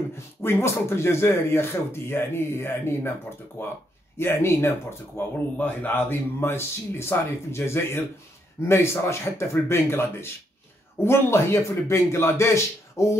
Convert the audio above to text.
وين وصلت الجزائر يا خوتي؟ يعني n'importe quoi، يعني n'importe quoi. والله العظيم ماشي اللي صار في الجزائر ما يصراش حتى في البنغلاديش. والله يا في البنغلاديش.